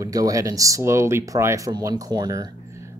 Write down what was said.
Would go ahead and slowly pry from one corner.